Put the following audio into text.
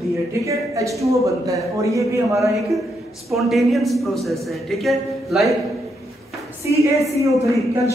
है, ठीक है, H2O बनता है, और ये भी हमारा एक स्पॉन्टेनियस प्रोसेस है, ठीक है। Like CaCO3।